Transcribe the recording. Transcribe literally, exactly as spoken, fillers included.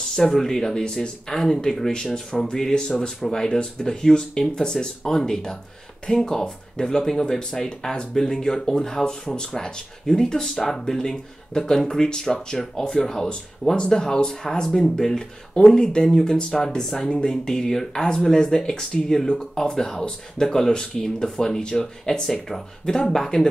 Several databases and integrations from various service providers with a huge emphasis on data. Think of developing a website as building your own house from scratch. You need to start building the concrete structure of your house. Once the house has been built, only then you can start designing the interior as well as the exterior look of the house, the color scheme, the furniture, et cetera. Without backend